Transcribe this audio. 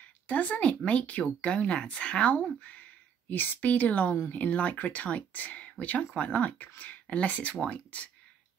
Doesn't it make your gonads howl? You speed along in lycra tight, which I quite like, unless it's white.